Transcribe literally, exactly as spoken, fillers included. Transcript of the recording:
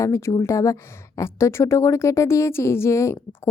আমি চুলটা আবার এত ছোটো করে কেটে দিয়েছি যে।